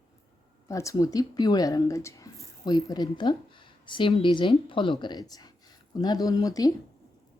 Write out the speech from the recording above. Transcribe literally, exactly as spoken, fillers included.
पाच मोती पिवळ्या रंगाचे होईपर्यंत same design follow करायचे. पुन्हा दोन मोती.